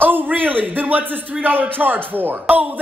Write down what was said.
Oh, really? Then what's this $3 charge for? Oh,